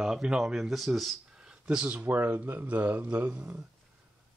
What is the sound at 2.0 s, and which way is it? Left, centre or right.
Speech, right.